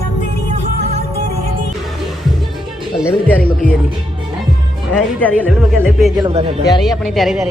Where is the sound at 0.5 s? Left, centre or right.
Right.